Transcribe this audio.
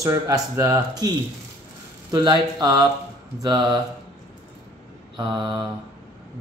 Serve as the key to light up the